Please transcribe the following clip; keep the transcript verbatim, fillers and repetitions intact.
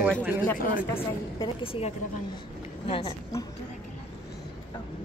Le aplastas ahí. Espera que siga grabando.